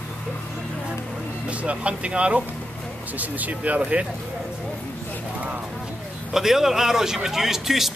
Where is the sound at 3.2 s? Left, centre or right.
Right.